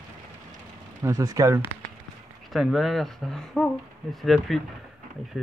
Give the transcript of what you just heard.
Ah, ça se calme. Putain, une bonne averse là. Oh, et c'est la pluie. Il fait